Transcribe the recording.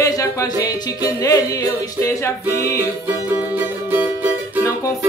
Com a gente, que nele eu esteja vivo. Não confio.